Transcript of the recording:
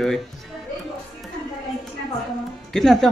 कितले?